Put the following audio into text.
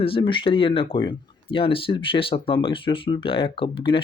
Müşteri yerine koyun. Yani siz bir şey satın almak istiyorsunuz, bir ayakkabı, güneş.